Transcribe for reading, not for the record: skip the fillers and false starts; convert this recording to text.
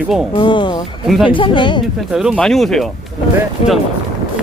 군산 괜찮네. 인증센터 여러분 많이 오세요. 네. 진짜 많아요.